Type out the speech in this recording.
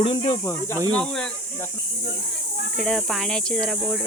सोडून ठेव पण मयूर. इकडं पाण्याची जरा बोट.